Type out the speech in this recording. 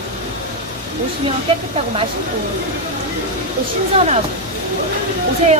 오시면 깨끗하고 맛있고 또 신선하고 오세요.